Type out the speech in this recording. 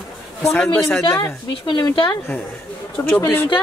15 millimetre, 20 millimetre, হ্যাঁ, 24 millimetre.